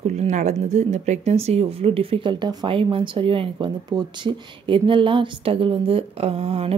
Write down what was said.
நடந்தது. இந்த ப்ரெக்னென்சி எவ்வளோ டிஃபிகல்ட்டாக 5 months வரையும் எனக்கு வந்து போச்சு. என்னெல்லாம் ஸ்ட்ரகிள் வந்து.